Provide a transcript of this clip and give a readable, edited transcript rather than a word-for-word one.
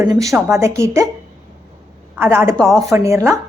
நிமிஷம் வதக்கிட்டு அதை அடுப்பை ஆஃப் பண்ணிடலாம்.